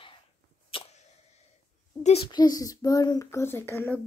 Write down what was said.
This place is boring because I cannot.